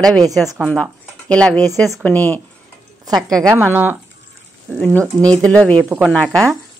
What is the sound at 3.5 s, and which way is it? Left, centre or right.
Speech, right.